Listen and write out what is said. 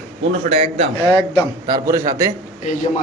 1500 টাকা একদম। একদম। তারপরে সাথে এই যে।